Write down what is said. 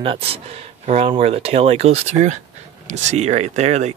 Nuts around where the taillight goes through. You can see right there, they